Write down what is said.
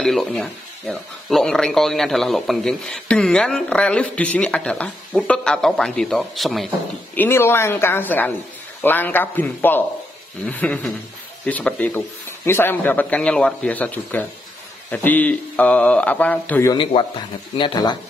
Loknya. Ya, lok ngerengkol ini adalah lok pengging dengan relief di sini adalah putut atau pandito semedi. Ini langka sekali, langka binpol. Jadi seperti itu. Ini saya mendapatkannya luar biasa juga. Jadi doyo ini kuat banget. Ini adalah